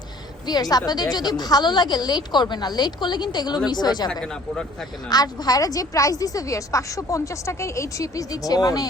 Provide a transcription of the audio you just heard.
Viewers, আপনাদের যদি ভালো লাগে লেট করবে না, লেট করলে কিন্তু এগুলো মিস হয়ে যাবে। থাকে না, প্রোডাক্ট থাকে না। আর ভাইরা যে প্রাইস দিছে ভিউয়ার্স, 550 টাকায় এই থ্রি পিস দিচ্ছে, মানে।